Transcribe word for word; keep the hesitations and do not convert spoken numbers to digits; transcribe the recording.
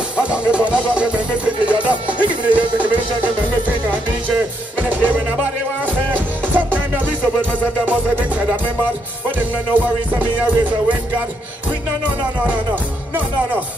I thank the Father God, me make me see the other. He give me the health, he give me the strength, me make me sing and D J. Me not care when nobody wants to say. Sometimes I reason with myself, they must think that I'm mad. But them no no worries, so me I raise with God. We no, no, no, no, no, no, no, no, no.